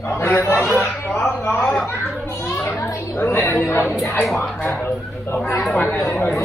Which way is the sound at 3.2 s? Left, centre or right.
Left.